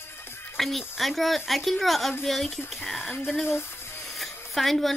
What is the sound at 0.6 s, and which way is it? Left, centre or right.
Child singing, centre.